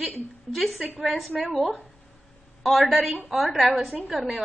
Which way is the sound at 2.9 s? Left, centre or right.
Centre.